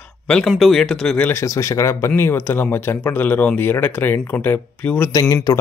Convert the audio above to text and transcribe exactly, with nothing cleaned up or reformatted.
Welcome to eight three real estate ವೀಕ್ಷಕರೇ. ಬನ್ನಿ, ಇವತ್ತು ನಮ್ಮ ಚನ್ನಪಟ್ಟಣದಲ್ಲಿರೋ ಒಂದು ಎರಡು ಎಕರೆ ಎಂಟು ಕುಂಟೆ ಪ್ಯೂರ್ ತೆಂಗಿನ ತೋಟ.